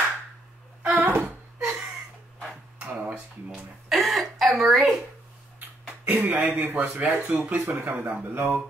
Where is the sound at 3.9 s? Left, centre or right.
Centre.